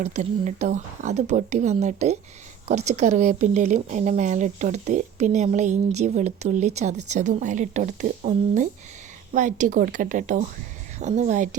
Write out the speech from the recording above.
കൊടുത്തിട്ടുണ്ട് കേട്ടോ. അത് പൊട്ടി വന്നിട്ട് കുറച്ച് കറിവേപ്പിന്റെ ഇലയും അതിന്റെ മേലെ ഇട്ട് കൊടുത്ത് പിന്നെ നമ്മൾ ഇഞ്ചി വെളുത്തുള്ളി ചതച്ചതും അതിലിട്ട് കൊടുത്ത് ഒന്ന് വഴറ്റി കൊടുക്കട്ടെ കേട്ടോ. ഒന്ന് വഴറ്റി.